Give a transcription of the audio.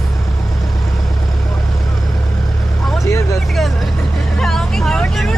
Cheer girls.